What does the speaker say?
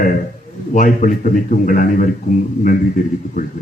வாய்ப்பளித்தமைக்கு உங்கள் அனைவருக்கும் நன்றி தெரிவித்துக் கொள்கிறேன்.